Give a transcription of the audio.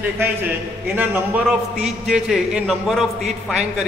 દેખાય છે, એના number of teeth જે છે, એ number of teeth find કરી.